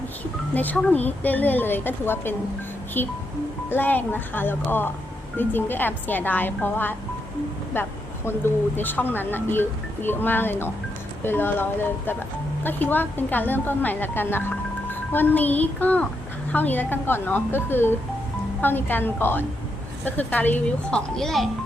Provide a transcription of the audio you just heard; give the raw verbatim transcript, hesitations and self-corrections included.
คลิปในช่องนี้เรื่อยๆเลย ก็ถือว่าเป็นคลิป แรกนะคะ แล้วก็จริงๆก็แอบเสียดาย เพราะว่า แบบคนดูในช่องนั้นอะเยอะเยอะมากเลยเนาะเป็นร้อยๆเลยแต่แบบก็คิดว่าเป็นการเริ่มต้นใหม่ละกันนะคะ วันนี้ก็เท่านี้แล้วกันก่อนเนาะก็คือ เท่านี้กันก่อน ก็คือการรีวิวของนี่แหละ